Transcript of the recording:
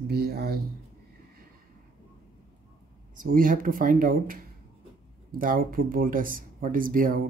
Vi. So we have to find out the output voltage. What is Vout?